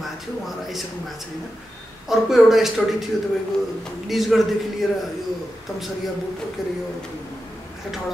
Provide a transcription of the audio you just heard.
भएको थियो, उहाँहरू आइसक्नु भएको छैन। अर्को एउटा स्टडी थियो तपाईँको निजगढदेखि लिएर यो तमसरिया के अरे यो हेटौँडा।